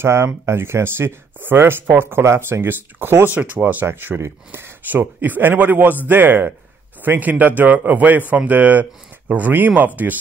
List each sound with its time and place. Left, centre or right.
0.0 s speech: right
2.2 s speech: right
4.8 s speech: right